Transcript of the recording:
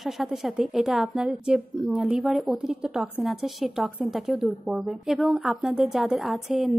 সাথে সাথে এটা আপনার যে লিভারে অতিরিক্ত টক্সিন আছে সেই টক্সিনটাকেও দূর করবে। এবং আপনাদের যাদের আছে